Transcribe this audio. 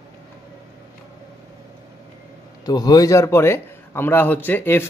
তো হয়ে যাওয়ার পরে আমরা হচ্ছে এফ।